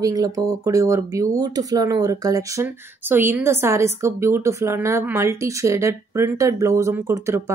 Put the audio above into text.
போகக்கூடிய ஒரு பியூட்டிஃபுல்லான ஒரு கலெக்ஷன். ஸோ இந்த சாரீஸ்க்கு பியூட்டிஃபுல்லான multi shaded printed ப்ளவுஸும் கொடுத்துருப்பாங்க.